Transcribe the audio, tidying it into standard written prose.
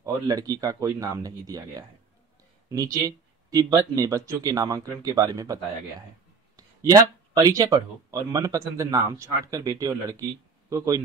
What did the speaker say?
और लड़की का कोई नाम नहीं दिया गया है। नीचे तिब्बत में बच्चों के नामांकन के बारे में बताया गया है। यह परिचय पढ़ो और मनपसंद नाम छांटकर बेटे और लड़की को कोई।